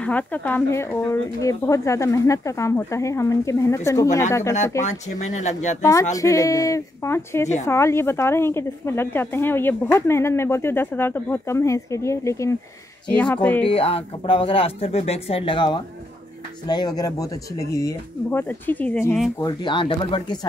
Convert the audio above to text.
हाथ का काम है और ये बहुत ज़्यादा मेहनत का काम होता है। हम उनकी मेहनत तो नहीं अदा कर सके। 5-6 महीने लग जाते हैं, 5-6 से साल ये बता रहे हैं कि इसमें लग जाते हैं और ये बहुत मेहनत, मैं बोलती हूँ 10,000 तो बहुत कम है इसके लिए, लेकिन यहाँ पे कपड़ा वगैरह अस्तर पे बैक साइड लगा हुआ, सिलाई वगैरह बहुत अच्छी लगी हुई है, बहुत अच्छी चीज़ें हैं। क्वालिटी। हाँ, डबल बेड के।